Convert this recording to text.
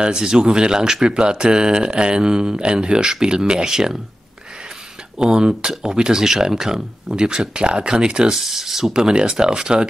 Sie suchen für eine Langspielplatte ein Hörspiel, Märchen. Und ob ich das nicht schreiben kann. Und ich habe gesagt, klar kann ich das, super, mein erster Auftrag.